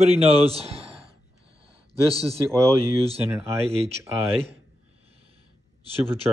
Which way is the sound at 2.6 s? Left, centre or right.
Centre.